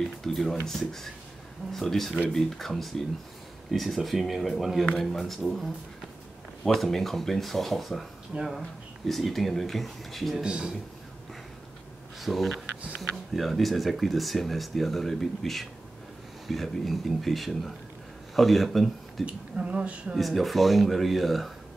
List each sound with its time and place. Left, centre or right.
0.2 s speech: centre
8.4 s a man's voice: centre
9.0 s speech: centre
10.3 s a man's voice: centre
12.2 s speech: centre
19.2 s speech: right
20.2 s speech: centre